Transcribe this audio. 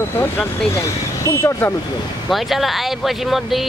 सक्दै जान्छु। कुन चर्च जानुहुन्थ्यो? भैँचालो आएपछि म दुई।